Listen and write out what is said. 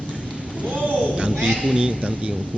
การตีคู่นี้การตีของคู่